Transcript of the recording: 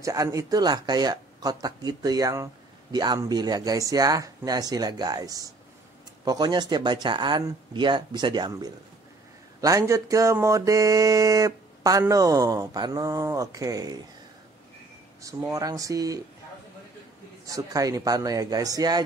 Bacaan itulah kayak kotak gitu yang diambil ya guys ya. Ini hasilnya guys. Pokoknya setiap bacaan dia bisa diambil. Lanjut ke mode pano. Pano, oke. Semua orang sih suka ini pano ya guys ya.